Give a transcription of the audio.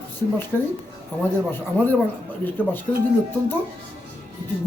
পশ্চিম বাঁশখালী আমাদের বিশেষ করে বাঁশখালীর জন্য অত্যন্ত একটি।